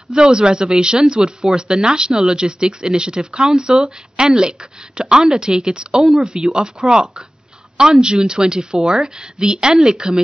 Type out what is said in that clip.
Those reservations would force the National Logistics Initiative Council, NLIC, to undertake its own review of CROC. On June 24, the NLIC